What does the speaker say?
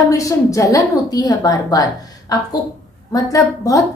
Inflammation, जलन होती है बार बार, आपको मतलब बहुत।